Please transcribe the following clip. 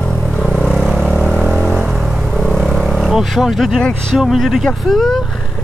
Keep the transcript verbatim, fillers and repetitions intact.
On change de direction au milieu du carrefour.